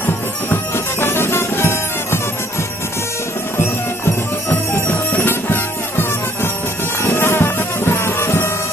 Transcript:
(no speech)